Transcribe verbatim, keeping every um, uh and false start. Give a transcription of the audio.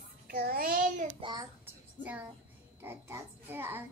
Going the doctor, the doctor.